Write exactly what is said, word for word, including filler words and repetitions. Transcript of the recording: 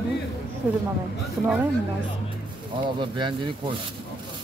Şöyle alayım. Bunu alayım mı ben? Al abla, beğendiğini koy.